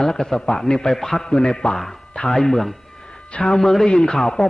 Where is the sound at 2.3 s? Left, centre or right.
Centre.